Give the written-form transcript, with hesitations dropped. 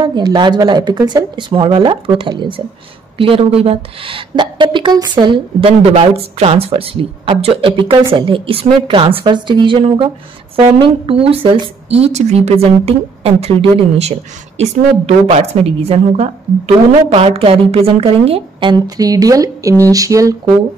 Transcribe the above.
गया, लार्ज वाला apical cell, small वाला prothallial cell. Clear हो गई बात। The apical cell then divides transversely. अब जो एपिकल सेल है इसमें ट्रांसवर्स डिवीजन होगा, forming two cells each representing antheridial initial. इसमें दो पार्ट्स में डिवीजन होगा, दोनों पार्ट क्या रिप्रेजेंट करेंगे, एंथ्रीडियल इनिशियल को।